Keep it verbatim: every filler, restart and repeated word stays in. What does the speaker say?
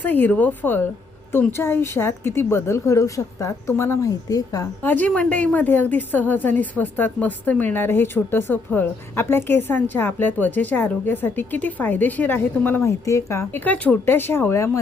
असं हिरवं फळ तुमच्या आयुष्यात किती बदल घडवू शकतात तुम्हाला माहिती आहे का? भाजी मंडईमध्ये अगदी सहज आणि स्वस्तात मस्त मिळणारे हे छोटंसं फळ आपल्या केसांच्या, आपल्या त्वचेच्या आरोग्यासाठी किती फायदेशीर आहे तुम्हाला माहिती आहे का? एका छोट्याशा आवळ्यामध्ये.